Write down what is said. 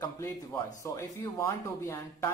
Complete the voice. So if you want to be an